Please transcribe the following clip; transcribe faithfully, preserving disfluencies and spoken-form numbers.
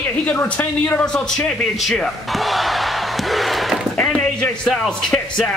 He could retain the Universal Championship. And A J Styles kicks out.